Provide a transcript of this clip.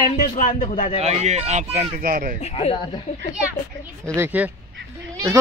आइए, आपका इंतजार है। ये देखिए। इसको।